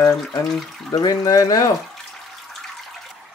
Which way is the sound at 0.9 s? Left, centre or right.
Left.